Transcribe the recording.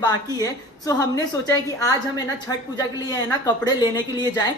बाकी है। सो हमने सोचा है कि आज हम है ना छठ पूजा के लिए है ना कपड़े लेने के लिए जाएं।